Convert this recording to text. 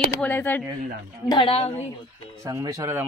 नीट बोलायचा धडा आम्ही. संगमेश्वर.